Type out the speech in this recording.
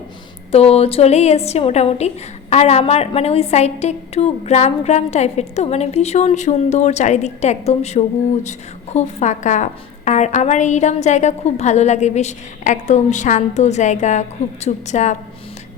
তো চলেই এসছে মোটামুটি। আর আমার মানে ওই সাইডটা একটু গ্রাম গ্রাম টাইপের, তো মানে ভীষণ সুন্দর, চারিদিকটা একদম সবুজ, খুব ফাঁকা। আর আমার এইরম জায়গা খুব ভালো লাগে, বেশ একদম শান্ত জায়গা, খুব চুপচাপ।